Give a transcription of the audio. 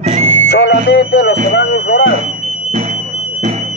Solamente los que van a enflorar.